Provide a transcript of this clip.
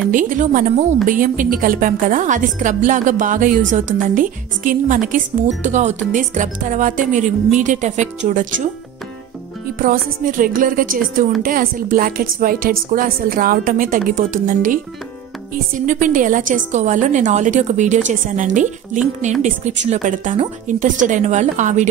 ఇందులో మనము బియ్యం పిండి కలిపాం కదా, అది స్క్రబ్ లాగా బాగా యూజ్ అవుతుందండి. స్కిన్ మనకి స్మూత్గా అవుతుంది. స్క్రబ్ తర్వాతే మీరు ఇమ్మీడియట్ ఎఫెక్ట్ చూడొచ్చు. ఈ ప్రాసెస్ మీరు రెగ్యులర్గా చేస్తూ ఉంటే అసలు black heads, white heads కూడా అసలు రావటమే తగ్గిపోతుందండి. ఈ సున్నిపిండి ఎలా చేసుకోవాలో నేను ఆల్రెడీ ఒక వీడియో చేశానండి. లింక్ నేను డిస్క్రిప్షన్లో పెడతాను. ఇంట్రెస్టెడ్ అయిన వాళ్ళు ఆ వీడియో.